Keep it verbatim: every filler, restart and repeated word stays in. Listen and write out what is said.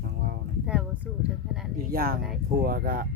น้องเว้านะ แต่บ่สู้ถึงขนาดนี้ อีกอย่าง ก็บ่ได้ ผัวก็